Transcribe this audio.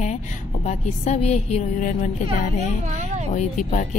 हैं और बाकी सब ये हीरो हीरोइन बन के जा रहे हैं। और ये दीपा के।